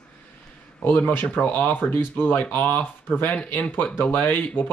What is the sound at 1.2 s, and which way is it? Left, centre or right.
Speech, left.